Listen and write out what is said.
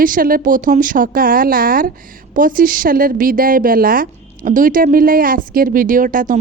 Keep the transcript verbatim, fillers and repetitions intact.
সালের প্রথম সকাল আর পঁচিশ সালের বিদায় বেলা, দুইটা মিলাই আজকের ভিডিওটা।